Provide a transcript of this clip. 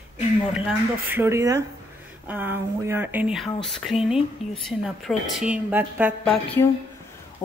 In Orlando, Florida, we are in-house cleaning using a ProTeam backpack vacuum.